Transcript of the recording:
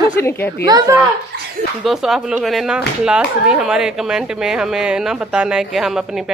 कुछ नहीं कहती है। दोस्तों, आप लोगों ने ना लास्ट भी हमारे कमेंट में हमें ना बताना है कि हम अपनी।